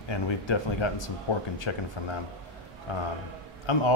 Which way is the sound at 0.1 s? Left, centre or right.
Left.